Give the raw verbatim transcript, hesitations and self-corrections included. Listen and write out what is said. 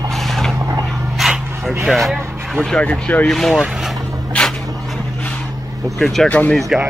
Okay, wish I could show you more. Let's go check on these guys.